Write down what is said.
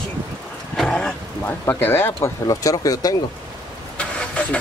Para que vea, pues, los choros que yo tengo.